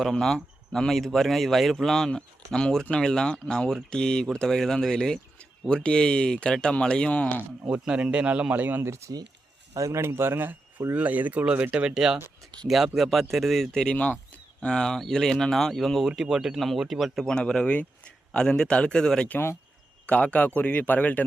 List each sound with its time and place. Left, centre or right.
0.0 s speech: centre; by 7.4 s left
7.7 s a man's voice: right
8.8 s speech: right
9.7 s speech: right
11.7 s a man's voice: centre
13.8 s speech: left
14.6 s speech: centre
16.0 s speech: centre
17.2 s speech: centre
20.1 s speech: left